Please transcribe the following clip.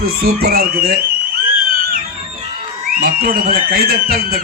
சூப்பரா இருக்குது. மக்களோட போல கைதட்டல் இந்த.